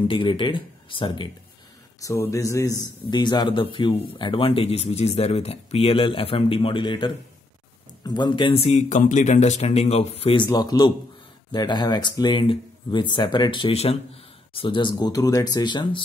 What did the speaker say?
Integrated circuit. So these are the few advantages which is there with PLL FM demodulator. One can see complete understanding of phase lock loop that I have explained with separate session. So just go through that session.